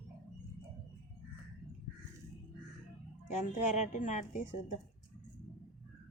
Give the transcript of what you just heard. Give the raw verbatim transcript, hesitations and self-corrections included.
ఎంత వెరైటీ నాటితే చూద్దాం.